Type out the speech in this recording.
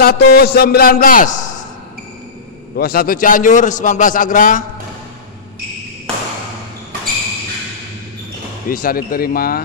21-19. 21 Cianjur, 19 Agra. Bisa diterima.